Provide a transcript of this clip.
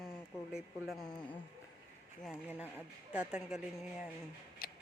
Kulay pulang, yan ang tatanggalin nyo yan.